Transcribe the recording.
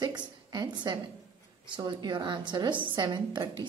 6 and 7. So your answer is 737.